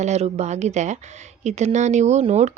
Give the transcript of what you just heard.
ರುಬ್ಬಾಗಿದೆ. ಇದನ್ನು ನೀವು.